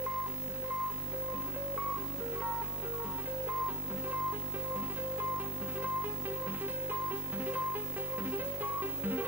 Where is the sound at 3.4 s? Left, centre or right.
Right.